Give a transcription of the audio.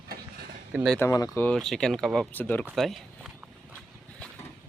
కింద అయితే మనకు చికెన్ కబాబ్స్ దొరుకుతాయి.